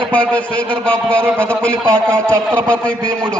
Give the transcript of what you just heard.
పాటి శ్రీధర్ బాబు గారు, పెదపులిపాక, ఛత్రపతి భీముడు.